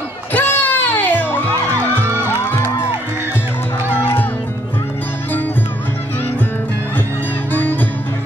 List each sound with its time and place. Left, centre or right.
0.3 s music: left
3.9 s music: left